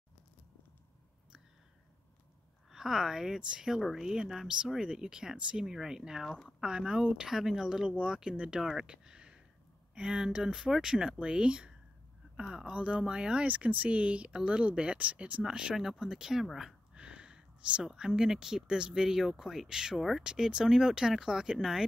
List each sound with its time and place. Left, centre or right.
2.7 s speech: centre
15.7 s speech: centre
20.2 s speech: centre